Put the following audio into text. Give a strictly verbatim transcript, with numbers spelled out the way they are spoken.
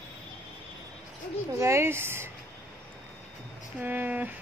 ତ ଗାଇସ୍।